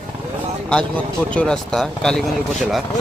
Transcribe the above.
আজমতপুর চৌরাস্তা, কালীগঞ্জ উপজেলা।